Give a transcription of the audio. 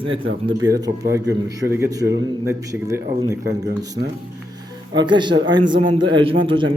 Etrafında bir yere toprağa gömün. Şöyle getiriyorum, net bir şekilde alın ekran görüntüsünü. Arkadaşlar, aynı zamanda Ercüment Hocam.